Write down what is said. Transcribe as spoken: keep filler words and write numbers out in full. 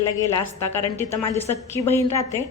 गेला असता, कारण तिथं माझी सख्खी बहीण राहते.